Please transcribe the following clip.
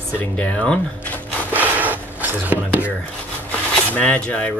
Sitting down. This is one of your Magi.